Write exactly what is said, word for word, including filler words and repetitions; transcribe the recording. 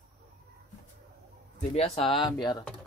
Seperti biasa, biar.